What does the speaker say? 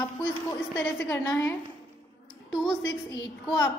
आपको इसको इस तरह से करना है, 268 को।